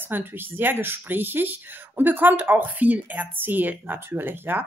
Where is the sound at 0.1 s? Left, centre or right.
Right.